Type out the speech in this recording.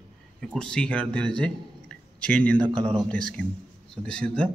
You could see here there is a change in the color of the skin. So this is the